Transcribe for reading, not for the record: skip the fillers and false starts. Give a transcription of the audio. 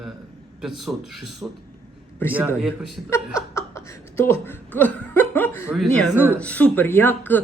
500-600 Присідаю. Я присідаю. Хто? Повірте, Ні, ну супер, як.